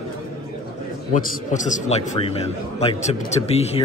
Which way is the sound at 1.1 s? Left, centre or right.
Left.